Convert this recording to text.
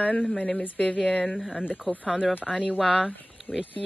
My name is Vivian. I'm the co-founder of Aniwa. We're here.